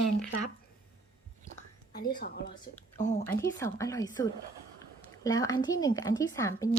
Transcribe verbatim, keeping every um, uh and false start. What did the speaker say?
นครับ อันที่สองอร่อยสุด โอ้ อันที่สองอร่อยสุด แล้วอันที่หนึ่งกับอันที่สามเป็น